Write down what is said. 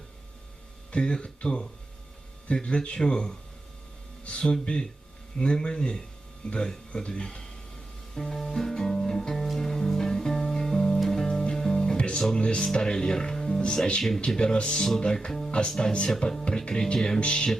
Ти є хто? Ти для чого? Собі, не мені дай одвіт. Безумный старый лир, зачем тебе рассудок? Останься под прикрытием щита.